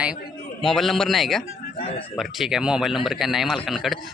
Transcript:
नाही, mobile number नाही का? बरं, ठीक आहे. मोबाईल नंबर काय नाही मालकांकडे.